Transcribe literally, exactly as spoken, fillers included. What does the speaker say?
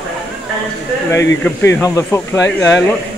Lady jumping on the footplate there, look.